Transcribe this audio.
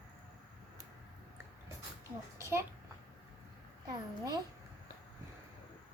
이렇게. 그다음에.